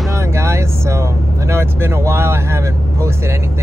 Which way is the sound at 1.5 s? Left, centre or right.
Centre.